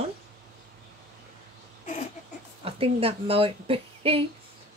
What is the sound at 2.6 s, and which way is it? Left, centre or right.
Speech, right.